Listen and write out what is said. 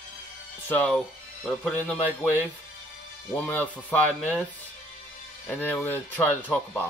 So, we're going to put it in the microwave, warm it up for 5 minutes, and then we're going to try the chocolate bomb.